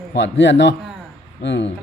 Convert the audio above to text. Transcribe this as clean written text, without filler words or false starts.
ฮอดเฮือนเนาะ ค่ะ อืม